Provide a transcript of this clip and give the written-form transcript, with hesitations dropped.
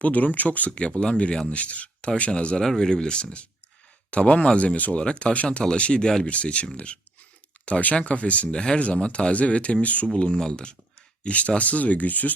Bu durum çok sık yapılan bir yanlıştır. Tavşana zarar verebilirsiniz. Taban malzemesi olarak tavşan talaşı ideal bir seçimdir. Tavşan kafesinde her zaman taze ve temiz su bulunmalıdır. İştahsız ve güçsüz